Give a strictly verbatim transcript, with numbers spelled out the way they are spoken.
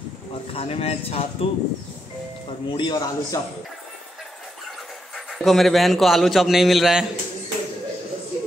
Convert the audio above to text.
और खाने में है छातू और मूढ़ी और आलू चॉप। देखो मेरे बहन को आलू चॉप नहीं मिल रहा है।